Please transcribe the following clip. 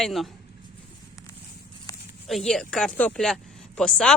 Є картопля посапана.